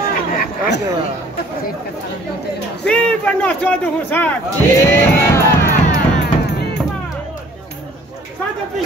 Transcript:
Viva Nossa Senhora do Rosário! Viva! Viva! Santa.